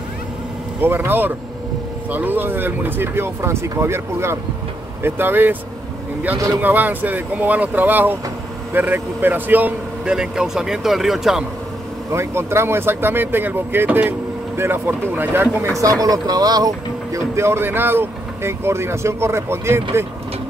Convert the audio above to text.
Gobernador, saludos desde el municipio Francisco Javier Pulgar. Esta vez enviándole un avance de cómo van los trabajos de recuperación del encauzamiento del río Chama. Nos encontramos exactamente en el boquete de la Fortuna. Ya comenzamos los trabajos que usted ha ordenado en coordinación correspondiente.